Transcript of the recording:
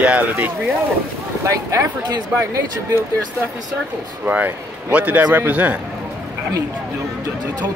Reality. It's reality. Like Africans by nature built their stuff in circles. Right. What did that represent? I mean, the